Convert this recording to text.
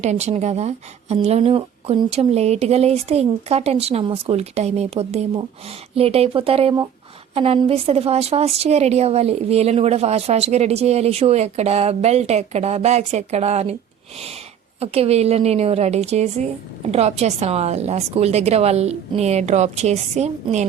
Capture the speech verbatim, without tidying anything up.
Tension కదా. అందులోనూ కొంచెం లేట్గా లేస్తే ఇంకా టెన్షన్, అమ్మో స్కూల్కి టైం అయిపోద్దేమో, లేట్ అయిపోతారేమో అని అనిపిస్తుంది. ఫాస్ట్ ఫాస్ట్గా రెడీ అవ్వాలి, వీళ్ళని కూడా ఫాస్ట్ ఫాస్ట్గా రెడీ చేయాలి. షూ ఎక్కడ, బెల్ట్ ఎక్కడ, బ్యాగ్స్ ఎక్కడ అని. ఓకే, వీళ్ళని నేను రెడీ చేసి డ్రాప్ చేస్తాను. వాళ్ళ స్కూల్ దగ్గర వాళ్ళని డ్రాప్ చేసి నేను.